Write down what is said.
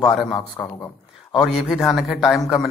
12 marks का होगा। और ये भी ध्यान रखें, टाइम का।